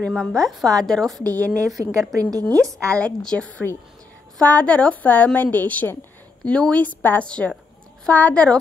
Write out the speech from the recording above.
Remember, father of DNA fingerprinting is Alec Jeffrey. Father of fermentation, Louis Pasteur. Father of